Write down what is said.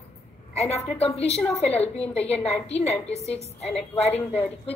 And after completion of LLB in the year 1996 and acquiring the requisite